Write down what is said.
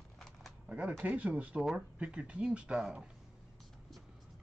I got a case in the store. Pick your team style.